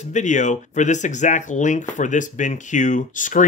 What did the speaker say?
Video for this exact link for this BenQ screen.